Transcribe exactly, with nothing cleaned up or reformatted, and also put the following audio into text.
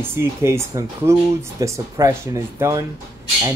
C case concludes, the suppression is done, and